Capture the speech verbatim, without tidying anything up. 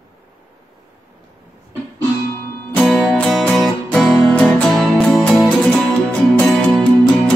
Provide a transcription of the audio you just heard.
(no speech)